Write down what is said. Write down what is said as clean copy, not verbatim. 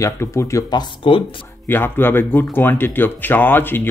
You have to put your passcode. You have to have a good quantity of charge in